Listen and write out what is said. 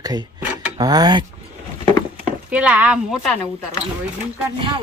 ખાઈ. હા. પેલા આ મોટાને ઉતારવાનો હોય, ઝીંકા ના.